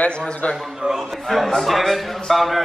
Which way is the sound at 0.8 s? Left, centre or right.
Right.